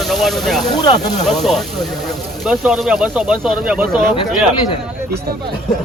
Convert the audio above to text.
99 ને 200, 200 રૂપિયા, 200, 200 રૂપિયા, 201.